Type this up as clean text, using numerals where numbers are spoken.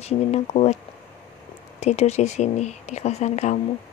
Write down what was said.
Izinin aku buat tidur di sini, di kosan kamu.